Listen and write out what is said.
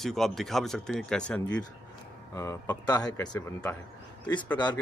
किसी को आप दिखा भी सकते हैं कैसे अंजीर पकता है, कैसे बनता है। तो इस प्रकार के।